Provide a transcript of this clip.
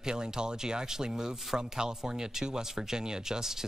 Paleontology. I actually moved from California to West Virginia just to